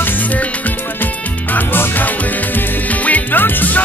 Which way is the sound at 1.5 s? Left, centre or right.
Left.